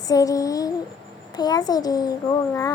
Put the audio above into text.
စေတီဘုရားစေတီကိုငါ